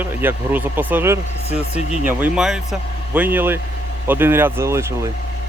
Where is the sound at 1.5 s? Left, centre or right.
Left.